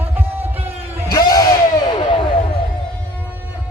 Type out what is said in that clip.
जय।